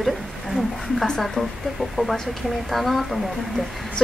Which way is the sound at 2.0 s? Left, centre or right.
Centre.